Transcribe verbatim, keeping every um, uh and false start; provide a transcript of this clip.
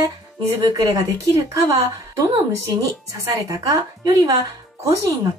水ぶくれができるかは、どの虫に刺されたかよりは個人の